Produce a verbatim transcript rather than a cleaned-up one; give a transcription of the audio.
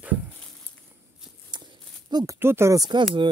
Ну, кто-то рассказывает.